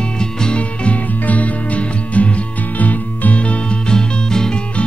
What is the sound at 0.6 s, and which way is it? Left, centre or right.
Music, left.